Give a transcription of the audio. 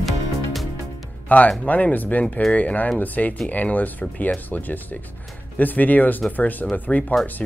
Hi, my name is Ben Perry and I am the Safety Analyst for PS Logistics. This video is the first of a three-part series.